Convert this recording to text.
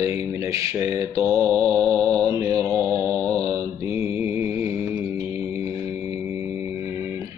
من الشيطان الرجيم.